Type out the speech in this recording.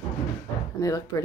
And they look pretty.